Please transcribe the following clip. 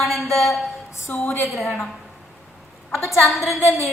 എന്ത്? സൂര്യഗ്രഹണം. അപ്പൊ ചന്ദ്രന്റെ